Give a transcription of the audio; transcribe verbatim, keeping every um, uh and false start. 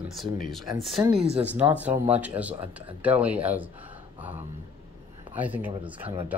And Cindy's. And Cindy's is not so much as a, a deli as um, I think of it as kind of a